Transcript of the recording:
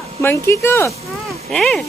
Monkey को? हैं?